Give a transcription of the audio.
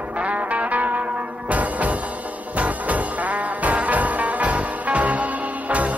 (no speech)